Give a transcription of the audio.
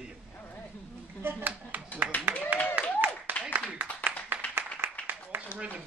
All right. So, thank you. I've also written a